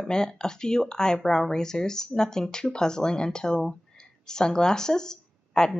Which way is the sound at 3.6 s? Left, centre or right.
Centre.